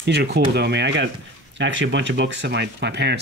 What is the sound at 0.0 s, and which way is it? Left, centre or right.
Speech, right.